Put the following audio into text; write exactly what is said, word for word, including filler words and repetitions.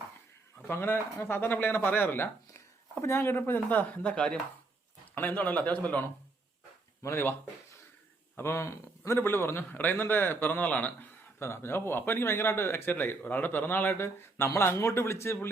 അപ്പം അങ്ങനെ സാധാരണ പുള്ളി അങ്ങനെ പറയാറില്ല. അപ്പം ഞാൻ കേട്ടപ്പോൾ എന്താ എന്താ കാര്യം അണ്ണാ, എന്താണല്ലോ അത്യാവശ്യം വല്ലതും ആണോ മോനെ, നീ വാ. അപ്പം എന്നിട്ട് പുള്ളി പറഞ്ഞു, എടാ ഇന്നെന്റെ പിറന്നാളാണ്. അപ്പം ഞാൻ അപ്പം എനിക്ക് ഭയങ്കരമായിട്ട് എക്സൈറ്റഡ് ആയി. ഒരാളുടെ പിറന്നാളായിട്ട് നമ്മൾ അങ്ങോട്ട് വിളിച്ച് പുള്ളി.